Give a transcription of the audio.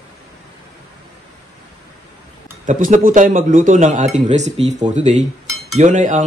Tapos na po tayo magluto ng ating recipe for today. Yon ay ang